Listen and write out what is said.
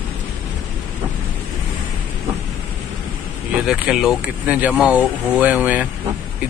ये देखें लोग कितने जमा हुए हुए हैं।